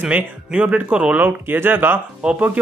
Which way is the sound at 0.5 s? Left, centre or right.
Right.